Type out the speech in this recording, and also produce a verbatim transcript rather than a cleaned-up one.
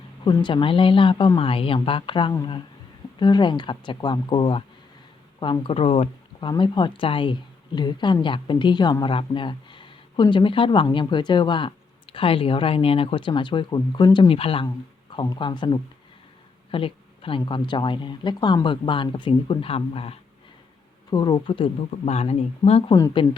คุณจะไม่ไล่ล่าเป้าหมายอย่างบ้าคลั่งนะด้วยแรงขับจากความกลัว ความโกรธ ความไม่พอใจ หรือการอยากเป็นที่ยอมรับนะ คุณจะไม่คาดหวังอย่างเพ้อเจ้อว่า ใครหรืออะไรในอนาคตจะมาช่วยคุณ คุณจะมีพลังของความสนุกเขาเรียกพลังความ joy นะ และความเบิกบานกับสิ่งที่คุณทำค่ะ ผู้รู้ผู้ตื่นผู้เบิกบานนั่นเอง เมื่อคุณเป็น